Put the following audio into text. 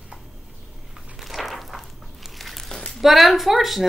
But unfortunately,